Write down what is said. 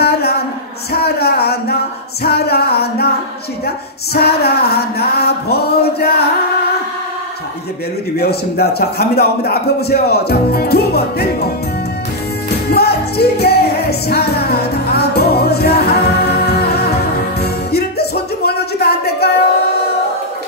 살아나 살아나 시작. 살아나 보자. 자, 이제 멜로디 외웠습니다. 자, 갑니다. 옵니다. 앞에 보세요. 자, 두 번 때리고 멋지게 살아나 보자. 이럴 때 손 좀 올려주면 안 될까요?